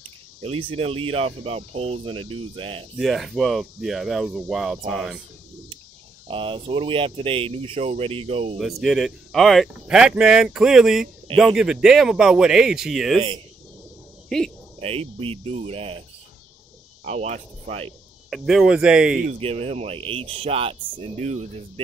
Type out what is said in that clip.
At least he didn't lead off about poles and a dude's ass. Yeah, well, yeah, that was a wild time. So what do we have today? New show, ready to go. Let's get it. All right, Pac-Man clearly don't give a damn about what age he is. Hey, he beat dude ass. I watched the fight. There was a... He was giving him like 8 shots, and dude was just